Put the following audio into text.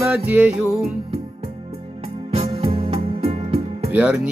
Надзею. Вярні.